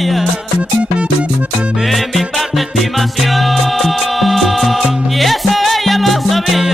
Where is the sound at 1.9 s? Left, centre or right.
Centre.